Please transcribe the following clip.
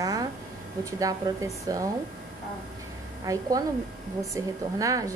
Vou te dar a proteção. Aí quando você retornar,